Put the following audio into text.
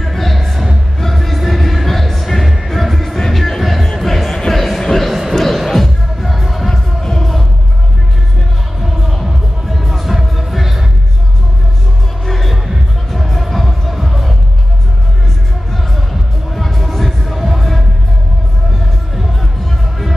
Bass, dirty stinky bass, dirty stinky bass, bass, bass, bass, bass.